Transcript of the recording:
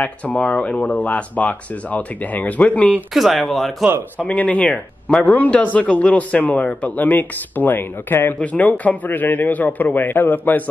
Tomorrow in one of the last boxes, I'll take the hangers with me because I have a lot of clothes. Coming into here. My room does look a little similar, but let me explain, okay? There's no comforters or anything. Those are all put away. I left my